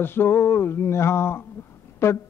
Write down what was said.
سوز نہاں۔